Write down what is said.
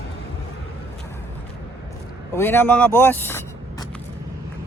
Uwi na mga boss.